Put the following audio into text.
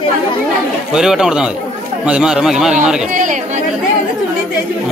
ഒരു വട്ടം കൊടുത്താൽ മതി. മതി, മാറി മാറി മാറി മാറിക്കാം.